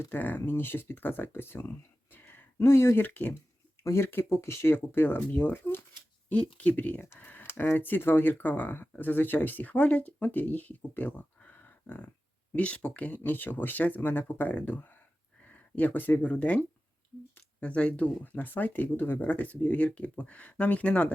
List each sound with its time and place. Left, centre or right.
0.1 s speech: left
2.1 s a sound: left
2.6 s speech: left
2.9 s speech: left
3.8 s speech: left
6.6 s speech: left
12.5 s speech: left
13.1 s speech: left
15.4 s a sound: left
16.3 s speech: left
17.6 s speech: left
19.3 s speech: left